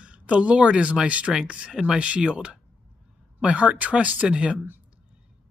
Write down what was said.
The Lord is my strength and my shield. My heart trusts in him,